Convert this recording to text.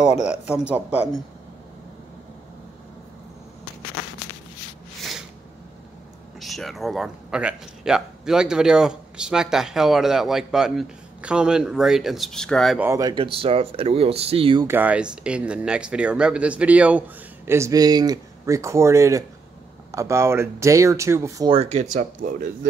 Out of that thumbs up button. Shit, hold on. Okay, yeah. If you like the video, smack the hell out of that like button. Comment, rate, and subscribe. All that good stuff. And we will see you guys in the next video. Remember, this video is being recorded about a day or two before it gets uploaded.